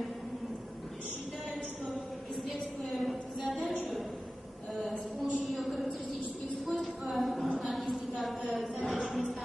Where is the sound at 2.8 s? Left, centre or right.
Centre.